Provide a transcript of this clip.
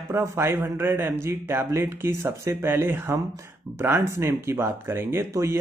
Keppra 500 mg tablet की सबसे पहले हम ब्रांड्स नेम की बात करेंगे तो ये